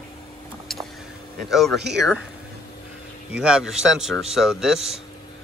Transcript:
And over here, you have your sensor. So this